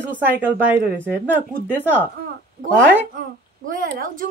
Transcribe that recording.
Cycle बाहिर रहेछ हेर्न, कुद्दैछ है। गयो होला हौ।